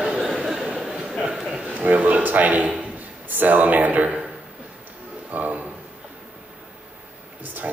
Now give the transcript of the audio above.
We have a little tiny salamander. This tiny.